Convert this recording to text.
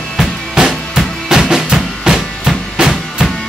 (no speech)